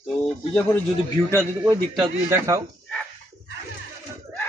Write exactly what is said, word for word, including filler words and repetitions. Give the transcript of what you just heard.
তো বিজাপুরের যদি ভিউটা যদি ওই দিকটা যদি দেখাও।